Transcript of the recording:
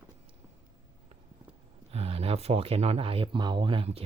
นะครับ for Canon RF mount นะเขียน